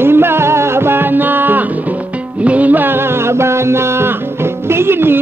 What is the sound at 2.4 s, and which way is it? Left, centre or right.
Music, right.